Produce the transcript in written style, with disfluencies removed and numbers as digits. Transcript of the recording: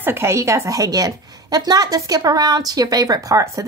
It's okay, you guys will hang in. If not, just skip around to your favorite parts of